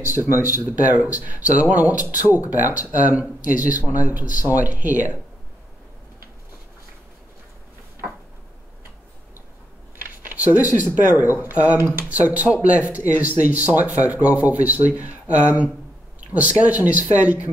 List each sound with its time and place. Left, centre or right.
0.3 s speech: right
0.7 s speech: centre
9.9 s speech: right
11.4 s speech: right